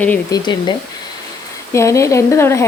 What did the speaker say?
ഇരുത്തിയിട്ടുണ്ട്. ഞാൻ 2 തവണ.